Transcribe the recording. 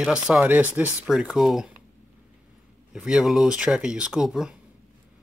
I saw this. This is pretty cool. If you ever lose track of your scooper.